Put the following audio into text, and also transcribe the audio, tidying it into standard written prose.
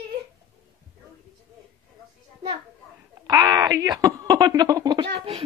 No. Ai, no.